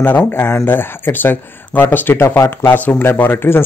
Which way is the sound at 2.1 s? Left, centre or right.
Left.